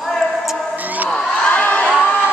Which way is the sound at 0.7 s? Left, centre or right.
Right.